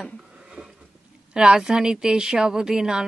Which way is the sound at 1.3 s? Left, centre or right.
Centre.